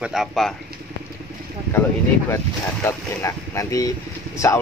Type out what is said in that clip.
Buat apa? Kalau ini buat gatot enak. Nanti insya.